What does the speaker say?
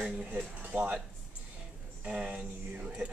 And you hit plot, and you hit